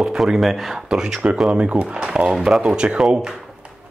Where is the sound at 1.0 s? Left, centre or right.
Centre.